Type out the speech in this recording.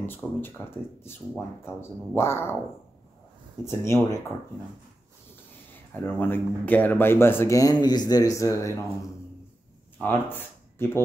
In Sukabumi, Jakarta, it is 1,000. Wow, it's a new record, you know. I don't want to get a ByBus again because there is a, you know, art people.